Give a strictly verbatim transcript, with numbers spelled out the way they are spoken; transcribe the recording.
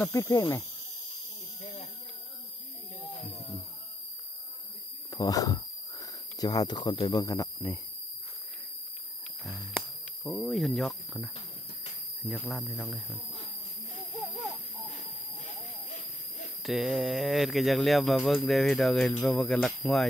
ปิดเพลงไหน พอ จะพาทุกคนไปเบิ่งกันเนาะนี่ โอ้ยหุ่นยอกนะ หุ่นยอกล้านพี่น้องเลย เด็ดก็อยากเลี้ยวมาเบิ่งเด้อพี่น้องเอ้ยเบิ่งว่ากันลักง่อย